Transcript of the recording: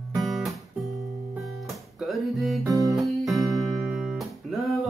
कर दे कोई।